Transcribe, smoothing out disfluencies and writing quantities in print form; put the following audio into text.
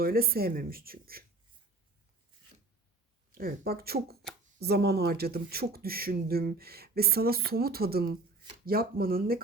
Öyle sevmemiş çünkü. Evet bak, çok zaman harcadım, çok düşündüm ve sana somut adım yapmanın ne